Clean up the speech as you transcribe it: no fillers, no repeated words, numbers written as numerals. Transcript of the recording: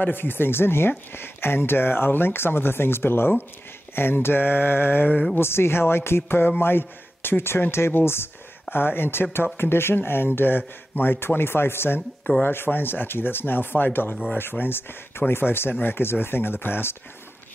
A few things in here, and I'll link some of the things below, and we'll see how I keep my two turntables in tip-top condition, and my 25-cent garage finds. Actually, that's now $5 garage finds. 25-cent records are a thing of the past.